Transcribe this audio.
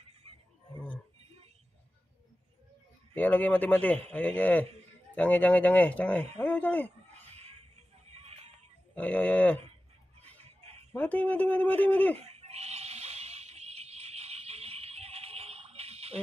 Ya lagi mati-mati. Ayo aja. Canggih, canggih, canggih, canggih. Ayo canggih. Ayo, ayo, ayo. Mati, mati, mati, mati, mati.